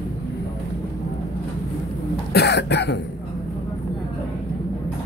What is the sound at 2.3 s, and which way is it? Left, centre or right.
Cough, left.